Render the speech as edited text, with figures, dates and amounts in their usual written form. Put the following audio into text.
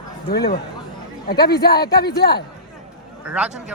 ধরে নেব, একটা পিছিয়ে আয়, একটা পিছিয়ে আয়। রাজনকে।